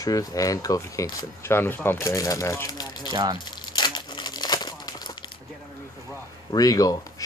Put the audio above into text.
Truth, and Kofi Kingston. John was pumped during that match. John. Regal.